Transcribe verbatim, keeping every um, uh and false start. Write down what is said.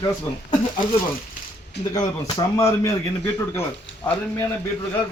Colours பாருங்க. அடுத்து பாருங்க, இந்த கலர் பாருங்க, செம்ம அருமையாக இருக்குது. என்ன பீட்ரூட் கலர், அருமையான பீட்ரூட் கலர்.